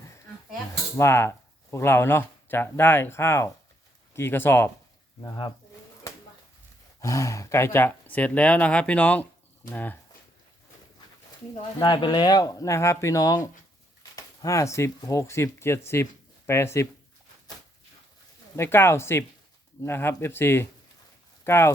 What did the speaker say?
อ่ะแป๊บ ว่าพวกเราเนาะจะได้ข้าวกี่กระสอบนะครับ ใกล้จะเสร็จแล้วนะครับพี่น้องนะ มีร้อย ได้ไปแล้วนะครับพี่น้อง 50 60 70 80 ได้ 90 นะครับ FC 9